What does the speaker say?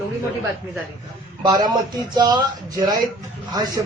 एवढी मोठी बातमी झाली का? बारामतीचा जिरायत हा शब्द.